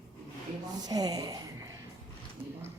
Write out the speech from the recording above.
셋.